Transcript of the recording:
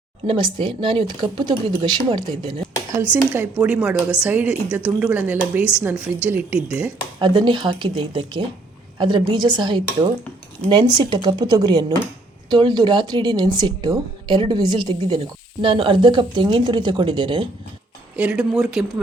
ನಮಸ್ತೆ, ನಾನಿವತ್ತು ಕಪ್ಪು ತೊಗರಿದು ಗಶಿ ಮಾಡ್ತಾ ಇದ್ದೇನೆ. ಹಲಸಿನಕಾಯಿ ಪುಡಿ ಮಾಡುವಾಗ ಸೈಡ್ ಇದ್ದ ತುಂಡುಗಳನ್ನೆಲ್ಲ ಬೇಯಿಸಿ ನಾನು ಫ್ರಿಜ್ಜಲ್ಲಿ ಇಟ್ಟಿದ್ದೆ, ಅದನ್ನೇ ಹಾಕಿದ್ದೆ ಇದಕ್ಕೆ. ಅದರ ಬೀಜ ಸಹ ಇತ್ತು. ನೆನೆಸಿಟ್ಟ ಕಪ್ಪು ತೊಗರಿಯನ್ನು ತೊಳೆದು ರಾತ್ರಿ ಇಡೀ ನೆನೆಸಿಟ್ಟು 2 ವಿಸಿಲ್ ತೆಗೆದಿದ್ದೇನೆ. ನಾನು ಅರ್ಧ ಕಪ್ ತೆಂಗಿನ ತುರಿ ತಗೊಂಡಿದ್ದೇನೆ. 2-3 ಕೆಂಪು.